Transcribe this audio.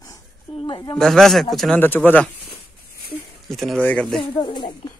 बस बस, कुछ नहीं होता, चुप हो जा। इतने रोए कर दे।